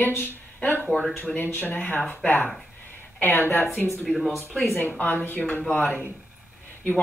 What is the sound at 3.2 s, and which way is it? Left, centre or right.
Speech, left.